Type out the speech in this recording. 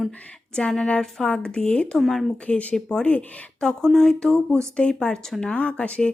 জানালার ফাঁক দিয়ে তোমার মুখে এসে পড়ে, তখন হয়তো বুঝতেই পারছো না আকাশে।